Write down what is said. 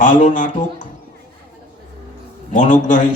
ভালো নাটক, মনোগ্রাহী।